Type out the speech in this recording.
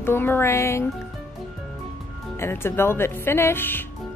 Boomerang, and it's a velvet finish.